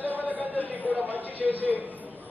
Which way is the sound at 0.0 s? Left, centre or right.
Left.